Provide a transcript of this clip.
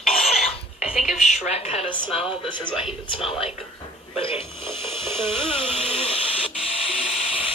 I think if Shrek had a smell, this is what he would smell like. Okay.